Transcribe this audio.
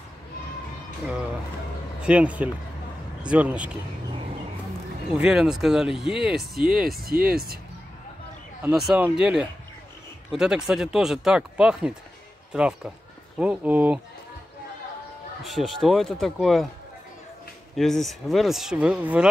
Фенхель, зернышки. Уверенно сказали, есть, есть, есть. А на самом деле, вот это, кстати, тоже так пахнет, травка. У-у. Вообще, что это такое? Ее здесь выращивают.